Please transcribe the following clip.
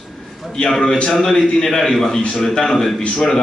Y aprovechando el itinerario vallisoletano del Pisuerga,